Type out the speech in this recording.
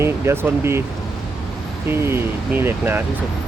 เดี๋ยวโซน B ที่มีเหล็กหนาที่สุด